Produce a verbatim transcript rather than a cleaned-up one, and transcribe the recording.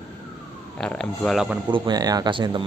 R M dua delapan puluh punya yang akas ini teman.